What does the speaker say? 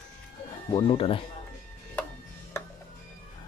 Bốn nút ở đây.